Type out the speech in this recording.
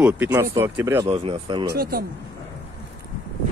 15 октября должны остальное. Что там?